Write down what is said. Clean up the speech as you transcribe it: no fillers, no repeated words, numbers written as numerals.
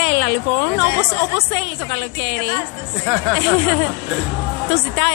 Έλα λοιπόν, όπως θέλει το καλοκαίρι. Το ζητάει.